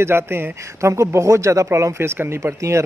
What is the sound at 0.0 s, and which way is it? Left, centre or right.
Speech, right.